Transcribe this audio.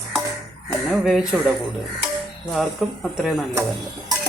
എണ്ണ ഉപയോഗിച്ചുകൂടാ കൂടുതൽ, അതാർക്കും അത്രയും നല്ലതല്ല.